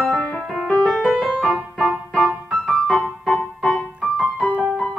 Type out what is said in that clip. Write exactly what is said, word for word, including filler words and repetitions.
(no speech)